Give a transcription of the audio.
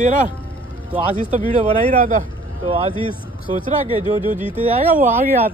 रहा तो आशीष तो वीडियो बना ही रहा था, तो आशीष सोच रहा कि जो जो जीते जाएगा वो आगे आता।